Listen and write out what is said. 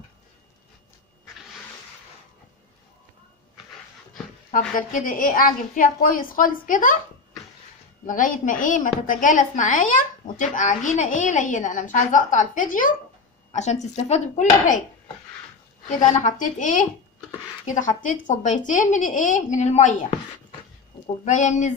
هفضل كده إيه اعجن فيها كويس خالص كده لغاية ما إيه ما تتجالس معايا وتبقى عجينه إيه لينه. أنا مش عايزه اقطع الفيديو عشان تستفادوا بكل حاجة. كده أنا حطيت إيه، كده حطيت كوبايتين من إيه من المية وكوبايه من.